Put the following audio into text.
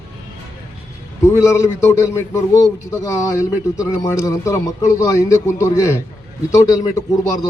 Two ವೀಲರಲ್ಲಿ without ಹೆಲ್ಮೆಟ್ನವರೆಗೂ ಉಚಿತ helmet ವಿತರಣೆ ಮಾಡಿದ ನಂತರ ಮಕ್ಕಳು ಸಹ ಹಿಂದೆ ಕುಂತವ್ರಿಗೆ ವಿತೌಟ್ ಹೆಲ್ಮೆಟ್ ಕೂಡಬಾರ್ದು.